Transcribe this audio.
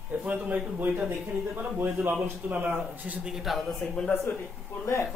এরপরে তোমরা একটু বইটা দেখে নিতে পারো। বইয়ে যে লবণ সেতু নামে শেষের দিকে একটা আলাদা সেগমেন্ট আছে, ওইটা একটু করলে।